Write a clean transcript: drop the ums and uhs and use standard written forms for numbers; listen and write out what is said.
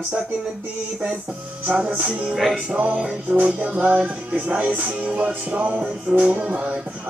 Stuck in the deep end, trying to see what's going through your mind. 'Cause now you see what's going through mine.